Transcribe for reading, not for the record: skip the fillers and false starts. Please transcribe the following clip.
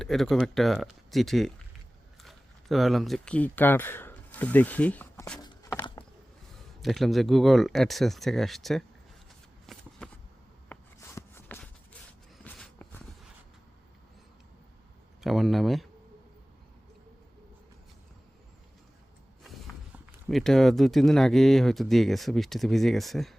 এরকম একটা চিঠি। তো ভাবলাম যে কি কার, একটু দেখি। দেখলাম যে গুগল অ্যাডসেন্স থেকে আসছে। আমার নামে। এটা 2-3 দিন আগে হয়তো দিয়ে গেছে, বৃষ্টিতে ভিজে গেছে।